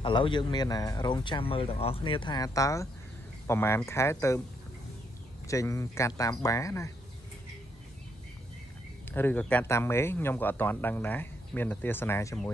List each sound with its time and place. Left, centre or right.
0.0 s speech: left
5.5 s speech: centre
9.1 s speech: centre